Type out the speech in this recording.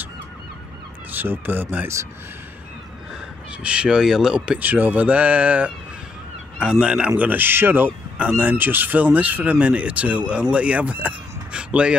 Superb, mates. Just show you a little picture over there, and then I'm going to shut up and then just film this for a minute or two and let you have